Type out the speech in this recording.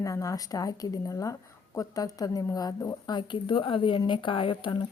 ನಾನು ಅಷ್ಟು ಹಾಕಿದ್ದೀನಲ್ಲ, ಗೊತ್ತಾಗ್ತದೆ ನಿಮ್ಗೆ ಅದು ಹಾಕಿದ್ದು. ಅದು ಎಣ್ಣೆ ಕಾಯೋ ತನಕ.